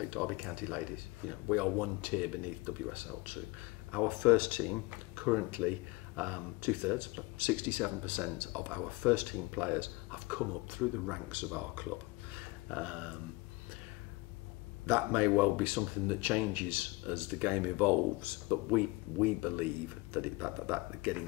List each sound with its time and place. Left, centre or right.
0.1 s speech: right
12.4 s a sound: right
14.9 s speech: right